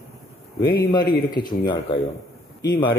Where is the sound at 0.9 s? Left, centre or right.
Centre.